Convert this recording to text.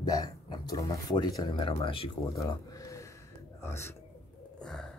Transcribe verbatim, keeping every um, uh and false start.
De nem tudom megfordítani, mert a másik oldala az.